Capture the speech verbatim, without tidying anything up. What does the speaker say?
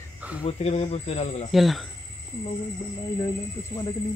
উপর থেকে ভেঙে পড়ছে ডালগুলা। ইয়াল্লা। আল্লাহু আকবার, লা ইলাহা ইল্লা আনতা সুবহানাকা।